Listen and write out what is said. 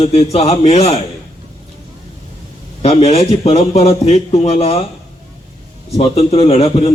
जनतेचा हा मेळा आहे. त्या मेळ्याची परंपरा थेट तुम्हाला स्वातंत्र्य लढ्यापर्यंत.